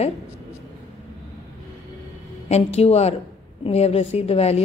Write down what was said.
And QR, we have received the value.